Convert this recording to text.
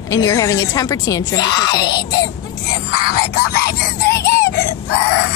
And you're having a temper tantrum because of it. Mama, go back to Target.